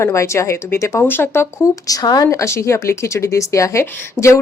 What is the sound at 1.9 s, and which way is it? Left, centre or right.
Speech, left.